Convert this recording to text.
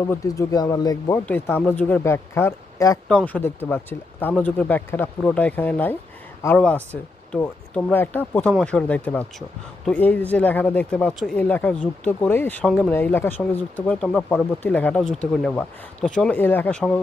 পরবর্তী যুগে আমরা লিখব। তো এই তাম্রযুগের ব্যাখ্যার একটা অংশ দেখতে পাচ্ছি, তাম্রযুগের ব্যাখ্যাটা পুরোটা এখানে নাই, আরও আছে। তো তোমরা একটা প্রথম অংশটা দেখতে পাচ্ছ। তো এই যে লেখাটা দেখতে পাচ্ছ, এই লেখা যুক্ত করেই সঙ্গে, মানে এই লেখার সঙ্গে যুক্ত করে তোমরা পরবর্তী লেখাটাও যুক্ত করে নেবা। তো চলো এই লেখার সঙ্গে।